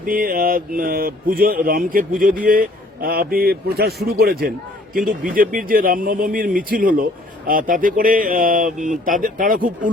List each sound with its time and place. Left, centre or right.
0.0 s a man's voice: right